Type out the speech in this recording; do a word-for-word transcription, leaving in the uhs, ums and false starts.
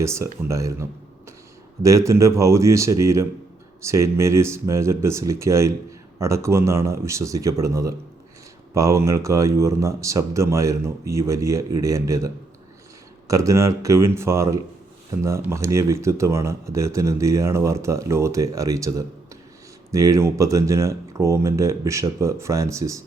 വയസ്സ് ഉണ്ടായിരുന്നു. അദ്ദേഹത്തിന്റെ ഭൗതിക ശരീരം saint Mary's major ബസിലിക്കയിൽ അടക്കുമെന്നാണ് വിശ്വസിക്കപ്പെടുന്നത്. പാവങ്ങൾക്കായി ഉയർന്ന ശബ്ദമായിരുന്നു ഈ വലിയ ഇടയന്റേത്. കർദിനാൾ കെവിൻ ഫാറൽ എന്ന മഹനീയ വ്യക്തിത്വമാണ് അദ്ദേഹത്തിന്റെ നിര്യാണ വാർത്ത ലോകത്തെ അറിയിച്ചത്. ഏഴ് മുപ്പത്തഞ്ചിന് റോമിന്റെ ബിഷപ്പ് ഫ്രാൻസിസ്.